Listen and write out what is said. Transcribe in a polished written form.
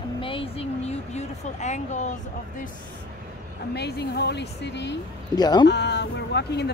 Amazing new beautiful angles of this amazing holy city. Yeah. We're walking in the